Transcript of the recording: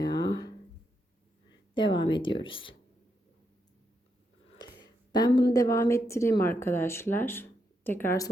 Devam ediyoruz. Ben bunu devam ettireyim arkadaşlar. Tekrar.